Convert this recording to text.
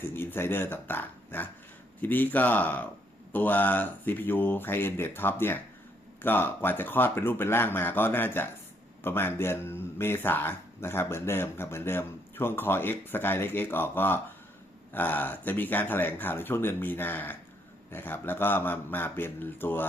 ถึง Insider ต่างๆนะ ทีนี้ก็ ตัว CPU High End Desktop เนี่ย ก็กว่าจะคลอดเป็นรูปเป็นร่างมาก็น่าจะ ประมาณเดือนเมษานะครับ เหมือนเดิมครับเหมือนเดิมช่วง Core X Skylake X ออกก็ จะมีการแถลงข่าวในช่วงเดือนมีนา นะครับ แล้วก็มาเป็นตัว